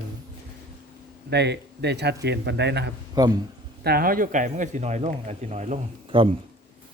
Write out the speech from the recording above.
ได้ชัดเจนปานใดนะครับ ครับ ถ้าเฮาอยู่ไกลมันก็สิน้อยลงอาจสิน้อยลง ครับ